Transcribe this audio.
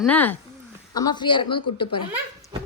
என்ன அம்மா ஃப்ரீயாக இருக்கும்போது கூப்பிட்டு போகிறேன்.